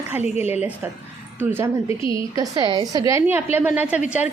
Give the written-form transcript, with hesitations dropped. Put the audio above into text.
खाली गेलेले असतात. तुळजा म्हणते की कसं आहे, सगळ्यांनी आपल्या मनाचा विचार.